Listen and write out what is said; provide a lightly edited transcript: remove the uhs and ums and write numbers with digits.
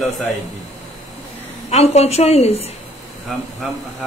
Us how e be. I'm controlling it. How?